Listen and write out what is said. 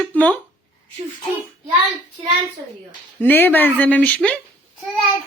Mu? Çuf çuf. Yani tren söylüyor. Neye benzememiş mi? Tren.